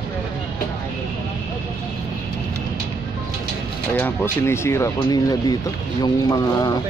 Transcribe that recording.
Ayan po, sinisira po nila dito yung mga